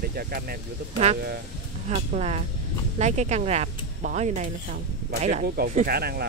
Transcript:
Để cho các anh em youtuber hoặc là lấy cái căn rạp bỏ vô đây là xong. Và cái cuối cùng có khả năng là.